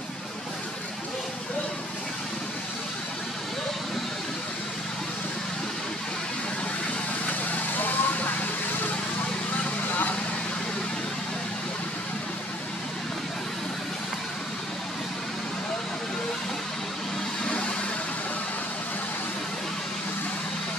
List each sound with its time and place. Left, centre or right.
7.7 s vehicle: left
17.5 s vehicle: left